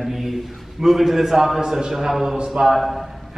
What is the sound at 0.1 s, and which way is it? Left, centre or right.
A man's voice, centre.